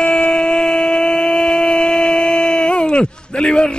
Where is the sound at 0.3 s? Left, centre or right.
Left.